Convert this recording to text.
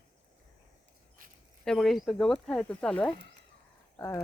हे बघा, इथं गवत खायचं चालू आहे.